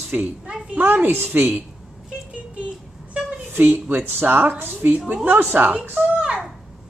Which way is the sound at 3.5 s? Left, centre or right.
Right.